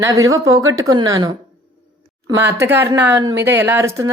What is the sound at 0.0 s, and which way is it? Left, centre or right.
A woman's voice, centre.